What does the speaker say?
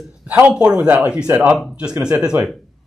How important was that? Like you said, I'm just going to say it this way.